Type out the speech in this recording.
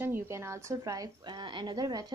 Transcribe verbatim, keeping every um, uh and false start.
You can also try uh, another method.